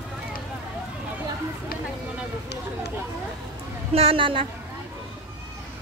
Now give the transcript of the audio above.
না না না।